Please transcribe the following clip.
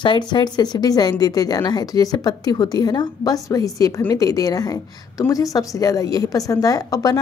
Side side से ऐसे design देते जाना है। तो जैसे पत्ती होती है ना, बस वही शेप हमें दे देना है। तो मुझे सबसे ज़्यादा यही पसंद आया और बना।